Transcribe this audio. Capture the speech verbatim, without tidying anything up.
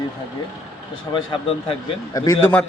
থাকে, তো সবাই সাবধান থাকবেন। বিন্দুমাত্র।